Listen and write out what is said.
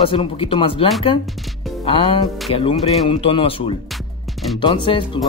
Va a ser un poquito más blanca a que alumbre un tono azul. Entonces, pues.